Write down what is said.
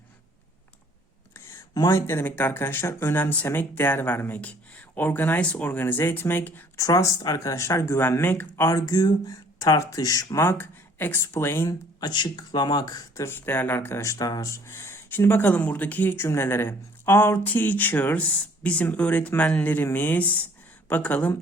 Mind ne demekti arkadaşlar? Önemsemek, değer vermek. Organize, organize etmek. Trust arkadaşlar, güvenmek. Argue, tartışmak. Explain, açıklamaktır değerli arkadaşlar. Şimdi bakalım buradaki cümlelere. Our teachers, bizim öğretmenlerimiz, bakalım.